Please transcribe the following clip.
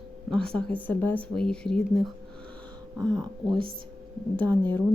На захист себе, своїх рідних. Ось дані руни.